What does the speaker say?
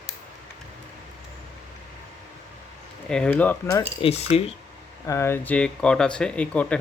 এ হলো আপনার এসির যে কট আছে, এই কটে।